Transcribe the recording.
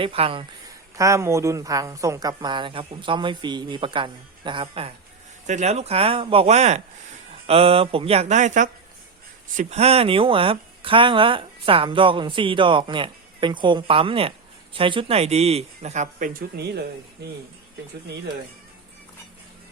พัง ถ้าโมดูลพังส่งกลับมานะครับ ผมซ่อมให้ฟรีมีประกันนะครับ เสร็จแล้วลูกค้าบอกว่า ผมอยากได้สัก 15 นิ้วอะครับ ข้างละ 3 ดอกถึง 4 ดอกเนี่ย เป็นโครงปั๊มเนี่ย ใช้ชุดไหนดีนะครับ เป็นชุดนี้เลยนี่เป็นชุดนี้เลย